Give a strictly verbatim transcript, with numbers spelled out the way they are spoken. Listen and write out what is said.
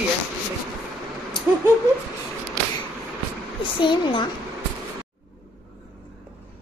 Same ना।